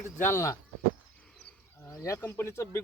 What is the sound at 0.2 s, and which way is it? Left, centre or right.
Speech, left.